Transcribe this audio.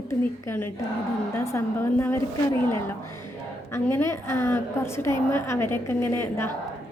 നിൽക്കുകയാണ് കേട്ടോ. ഇതെന്താ സംഭവം എന്ന് അവർക്കറിയില്ലല്ലോ. അങ്ങനെ കുറച്ച് ടൈം അവരൊക്കെ ഇങ്ങനെ ഇതാ.